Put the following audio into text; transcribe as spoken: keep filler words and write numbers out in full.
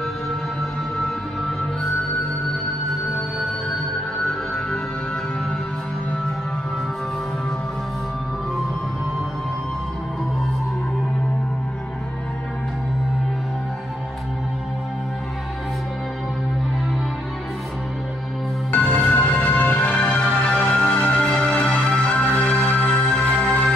(no speech)